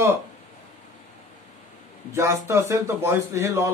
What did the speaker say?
जास्त असेल तर बॉईल्स हे लॉ.